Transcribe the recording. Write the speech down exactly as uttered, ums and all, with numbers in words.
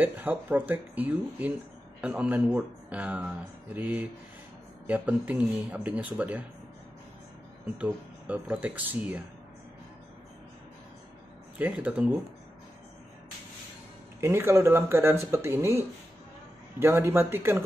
Help protect you in an online world. Nah, jadi ya penting ini update-nya sobat ya, untuk uh, proteksi ya. Oke, kita tunggu. Ini kalau dalam keadaan seperti ini jangan dimatikan.